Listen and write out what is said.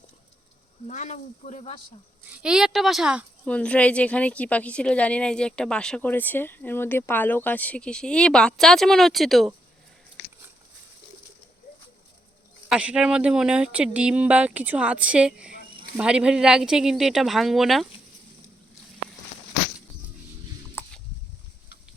না না, উপরে বাসা। এই একটা বাসা। বন্ধুরা, এই যে এখানে কি পাখি ছিল জানি না, এই যে একটা বাসা করেছে, এর মধ্যে পালক আছে কি, এই বাচ্চা আছে মনে হচ্ছে তো। বাসাটার মধ্যে মনে হচ্ছে ডিম বা কিছু আছে, ভারী ভারী লাগছে, কিন্তু এটা ভাঙবো না।